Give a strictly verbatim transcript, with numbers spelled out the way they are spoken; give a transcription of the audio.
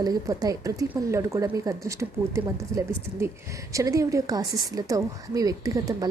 తొలగిపోతాయి. ప్రతి పనిలోనూ కూడా మీకు అదృష్టం పూర్తి మద్దతు లభిస్తుంది. శనిదేవుడి యొక్క ఆశీస్సులతో మీ వ్యక్తిగత బలం.